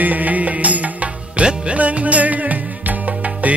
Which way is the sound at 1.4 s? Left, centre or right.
Right.